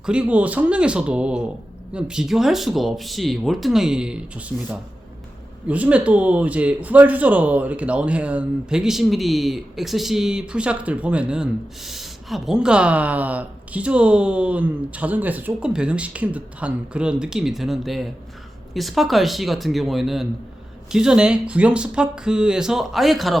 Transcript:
그리고 성능에서도 그냥 비교할 수가 없이 월등히 좋습니다. 요즘에 또 이제 후발주자로 이렇게 나온 120mm XC full shock들 보면은 뭔가 기존 자전거에서 조금 변형시킨 듯한 그런 느낌이 드는데, 이 스파크 RC 같은 경우에는 기존의 구형 스파크에서 아예 갈아.